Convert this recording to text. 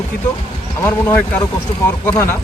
দুঃখিত, আমার মনে হয় কারো কষ্ট পাওয়ার কথা না।